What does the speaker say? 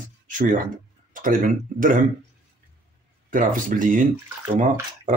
شوية واحد تقريبا درهم كرافس بلديين هما.